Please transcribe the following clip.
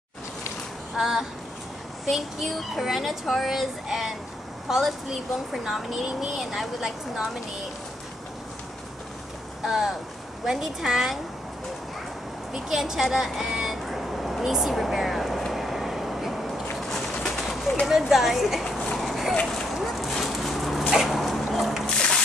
Thank you, Karena Torres and Paula Talibong, for nominating me, and I would like to nominate Wendy Tang, Vicky Ancheta, and Nisi Rivera. I'm gonna die.